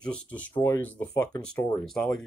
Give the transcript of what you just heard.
just destroys the fucking story. It's not like you